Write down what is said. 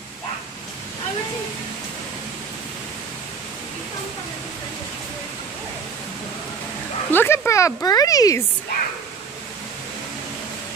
Look at birdies.